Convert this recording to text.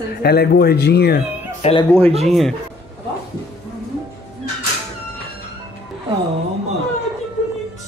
Ela é gordinha. Ela é gordinha. Calma. Ai, que bonitinho.